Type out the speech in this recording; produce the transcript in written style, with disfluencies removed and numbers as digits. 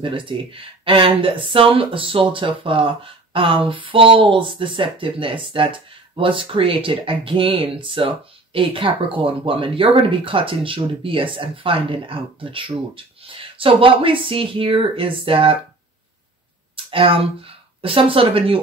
And some sort of false deceptiveness that was created against a Capricorn woman. You're going to be cutting through the BS and finding out the truth. So what we see here is that some sort of a new